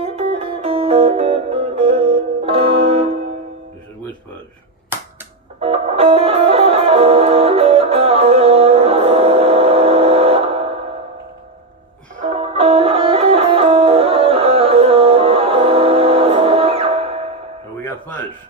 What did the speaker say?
This is with fuzz. So we got fuzz.